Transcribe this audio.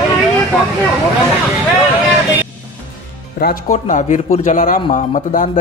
રાજકોટના વીરપુર જલારામમાં મતદાન.